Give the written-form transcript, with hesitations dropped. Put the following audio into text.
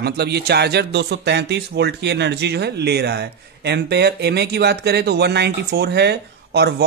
मतलब ये charger 233 volt की एनर्जी जो है ले रहा है। एम्पेयर MA की बात करें तो 194 है और।